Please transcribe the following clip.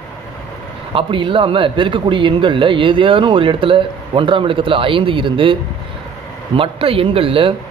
அப்படி இல்லாமல் பெருக்கக்கூடிய எண்களில் ஏதேனும் ஒரு இடத்துல ஒன்றாம் இலக்கத்தில் 5 இருந்து மற்ற எண்களில்